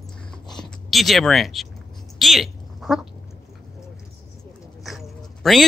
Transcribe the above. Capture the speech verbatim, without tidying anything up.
Get that branch. Get it. Bring it.